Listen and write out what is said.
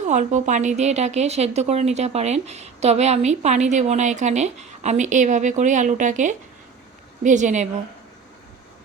অল্প পানি দিয়ে এটাকে সেদ্ধ করে নিতে পারেন, তবে আমি পানি দেব না এখানে। আমি এভাবে করে আলুটাকে ভেজে নেব।